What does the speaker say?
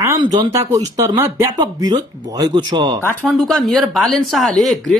आम जनताको स्तरमा व्यापक विरोध भएको छ। काठमाडौँका मेयर बालेन शाहले।